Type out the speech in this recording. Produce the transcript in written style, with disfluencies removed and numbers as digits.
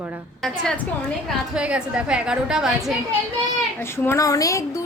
আচ্ছা, আজকে অনেক রাত হয়ে গেছে, দেখো 11টা বাজে। আর সুমনা অনেক দূর।